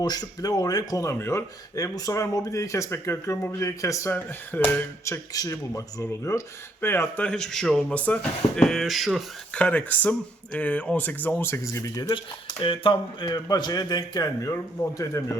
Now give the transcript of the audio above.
Boşluk bile oraya konamıyor. Bu sefer mobilyayı kesmek gerekiyor. Mobilyayı kessen çek kişiyi bulmak zor oluyor. Veyahut da hiçbir şey olmasa şu kare kısım 18'e 18 gibi gelir. Tam bacaya denk gelmiyor. Monte edemiyor.